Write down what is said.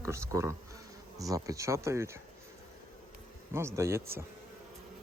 Також скоро запечатають. Ну, здається.